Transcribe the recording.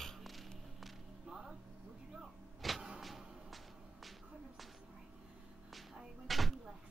Lana, where'd you go? Clark, I'm so sorry. I went to see Lex.